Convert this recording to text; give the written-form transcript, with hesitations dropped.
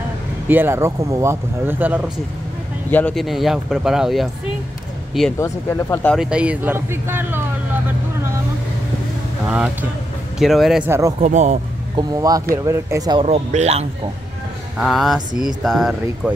¿Y el arroz cómo va? Pues, ¿a dónde está el arrocito? Ya lo tiene ya preparado, ya. Sí. ¿Y entonces qué le falta ahorita ahí? Solo picar la verdura nada más. Ah, quiero ver ese arroz cómo va, quiero ver ese arroz blanco. Ah, sí, está rico.